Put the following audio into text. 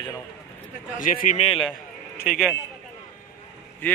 ये फीमेल है, ठीक है। ये।